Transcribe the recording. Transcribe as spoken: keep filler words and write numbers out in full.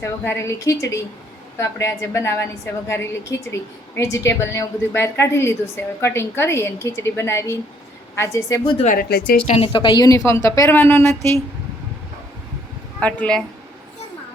વઘારેલી ખીચડી. તો આપણે આજે બનાવવાની છે વઘારેલી ખીચડી. વેજીટેબલ ને એવું બધું બહાર કાઢી લીધું છે, હવે કટિંગ કરી અને ખીચડી બનાવી. આજે છે બુધવાર, એટલે ચેષ્ટાને તો કાંઈ યુનિફોર્મ તો પહેરવાનો નથી, એટલે.